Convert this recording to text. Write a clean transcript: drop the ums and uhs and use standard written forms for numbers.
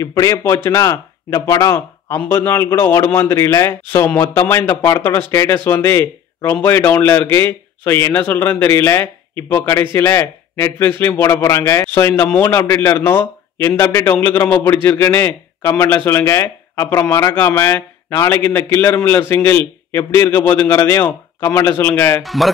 இப்படியே போச்சுன்னா இந்த படம் 50 நாள் கூட ஓடுமான்னு தெரியல. ஸோ மொத்தமாக இந்த படத்தோட ஸ்டேட்டஸ் வந்து ரொம்ப டவுனில் இருக்குது. ஸோ என்ன சொல்கிறேன்னு தெரியல. இப்போ கடைசியில் நெட்ஃப்ளிக்ஸ்லையும் போட போகிறாங்க. ஸோ இந்த 3 அப்டேட்ல இருந்தும் எந்த அப்டேட் உங்களுக்கு ரொம்ப பிடிச்சிருக்குன்னு கமெண்ட்ல சொல்லுங்கள். அப்புறம் மறக்காமல் நாளைக்கு இந்த killer Miller single எப்படி இருக்க போகுதுங்கிறதையும் கமெண்ட்ல சொல்லுங்கள்.